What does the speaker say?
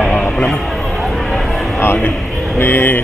Apa nama? Ni.